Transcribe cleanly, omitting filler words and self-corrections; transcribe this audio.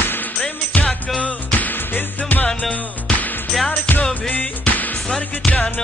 प्रेमिका को तीर्थ मानो, प्यार को भी स्वर्ग जानो।